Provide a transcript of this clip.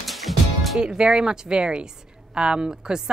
It very much varies because